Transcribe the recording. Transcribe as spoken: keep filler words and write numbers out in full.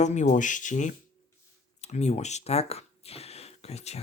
W miłości. Miłość, tak? Czekajcie.